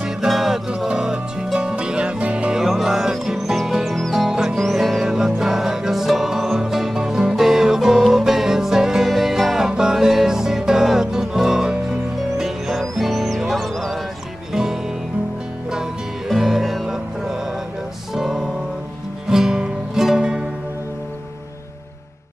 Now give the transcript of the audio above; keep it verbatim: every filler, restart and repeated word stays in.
Do Norte, minha viola de pinho, pra que ela traga sorte. Eu vou benzer em Aparecida do Norte, minha viola de pinho, pra que ela traga sorte.